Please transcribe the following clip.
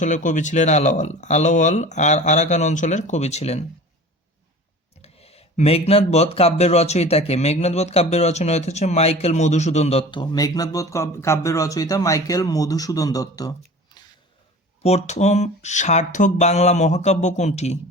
কবি ছিলেন আলাওল। আলাওল আর আরাকান অঞ্চলের কবি ছিলেন। মেঘনাদ বধ কাব্যের রচয়িতাকে? মেঘনাদ বধ কাব্যের রচয়িতা হচ্ছে মাইকেল মধুসূদন দত্ত। মেঘনাদ বধ কাব্যের রচয়িতা মাইকেল মধুসূদন দত্ত। প্রথম সার্থক বাংলা মহাকাব্য কোনটি?